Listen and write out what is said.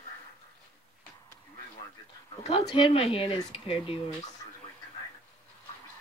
Look how tan my hand is compared to yours.